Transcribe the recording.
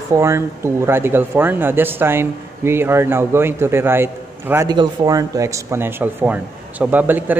Form to radical form. Now this time, we are now going to rewrite radical form to exponential form. So babalik na rin.